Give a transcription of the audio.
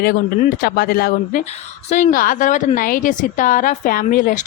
ఉంటుంది, చపాతీ లాగా ఉంటుంది. సో ఇంకా ఆ తర్వాత నైట్ సితారా ఫ్యామిలీ.